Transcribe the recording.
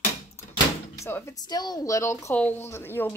So if it's still a little cold, you'll be